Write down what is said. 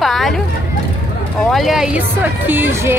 Olha isso aqui, gente.